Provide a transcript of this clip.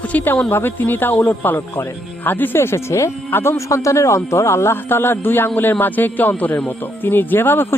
খুশি তেমন ভাবে তিনি তা ওলট পালট করেন। হাদিসে এসেছে, আদম সন্তানের অন্তর আল্লাহ তাআলার দুই আঙ্গুলের মাঝে একটি অন্তরের মতো। তিনি যেভাবে খুশি।